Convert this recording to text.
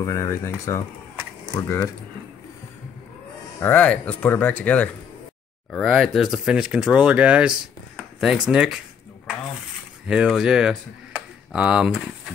And everything, so we're good. All right, let's put her back together. All right, there's the finished controller, guys. Thanks, Nick. No problem. Hell yeah.